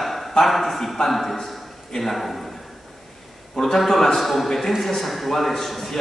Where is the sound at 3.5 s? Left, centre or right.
Centre.